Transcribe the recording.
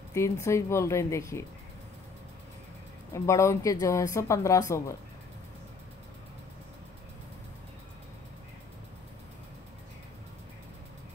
300 ही बोल रहे हैं। देखिए बड़ों के जो है सो 1500।